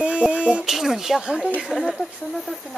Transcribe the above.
大きいのに。いや本当にその時その時の。